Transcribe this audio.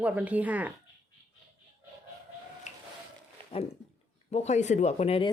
วดวันที่ 5 อันบ่ค่อยสะดวกปานใดเด้